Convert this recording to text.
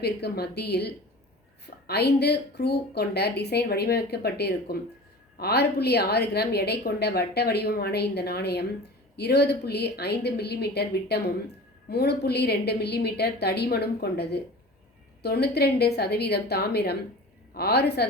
மத்தியில் 5 க்ரூ கொண்ட design வடிவமைக்கப்பட்டிருக்கும். 6.6 gram எடை கொண்ட வட்ட வடிவமான இந்த நாணயம் 20.5 மில்லிமீட்டர் விட்டமும் 3.2 மில்லிமீட்டர் தடிமனும் கொண்டது. 92% தாமிரம், 6.